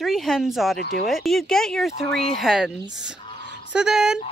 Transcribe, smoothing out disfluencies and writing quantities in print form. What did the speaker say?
Three hens ought to do it. You get your three hens. So then